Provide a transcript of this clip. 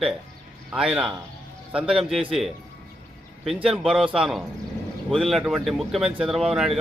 ఆయన సంతకం చేసి పింఛన్ భరోసాను వదిలినటువంటి ముఖ్యమంత్రి చంద్రబాబు నాయుడు.